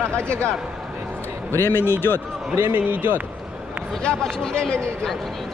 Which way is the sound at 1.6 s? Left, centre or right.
Left.